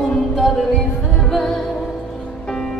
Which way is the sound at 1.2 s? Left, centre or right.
Centre.